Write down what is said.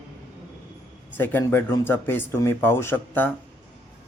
Second बेडरूमचा space तुम्ही पाहू शकता.